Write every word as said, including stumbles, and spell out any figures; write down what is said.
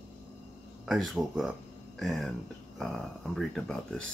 I just woke up and uh, I'm reading about this.